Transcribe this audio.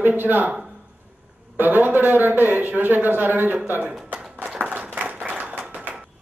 ఇచ్చిన భగవంతుడు ఎవరంటే శివశంకర్ సార్ అనే చెప్తాను నేను.